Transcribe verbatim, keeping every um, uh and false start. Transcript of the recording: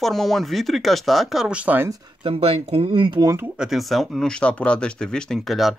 Fórmula um Victory, cá está, Carlos Sainz, também com um ponto, atenção, não está apurado desta vez, tem que calhar.